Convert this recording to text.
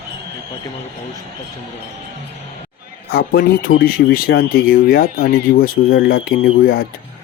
या पाठीमागे पाहू शकता चंद्रभागा. आपणही थोडीशी विश्रांती घेऊयात आणि दिवस उजळला की निघूयात.